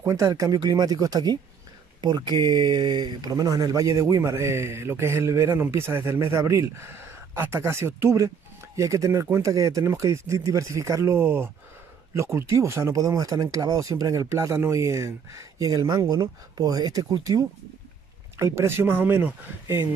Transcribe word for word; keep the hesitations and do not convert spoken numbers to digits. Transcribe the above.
Cuenta, el cambio climático está aquí, porque por lo menos en el Valle de Güímar eh, lo que es el verano empieza desde el mes de abril hasta casi octubre, y hay que tener en cuenta que tenemos que diversificar los, los cultivos, o sea, no podemos estar enclavados siempre en el plátano y en, y en el mango, ¿no? Pues este cultivo, el precio más o menos en